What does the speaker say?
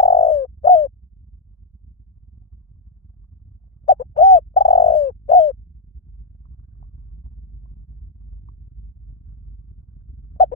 (no speech)